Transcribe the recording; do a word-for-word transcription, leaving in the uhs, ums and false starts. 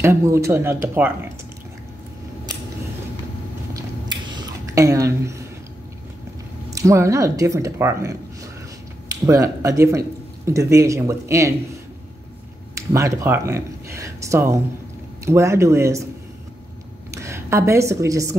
And moved to another department. And, well, not a different department, but a different division within my department. So what I do is I basically just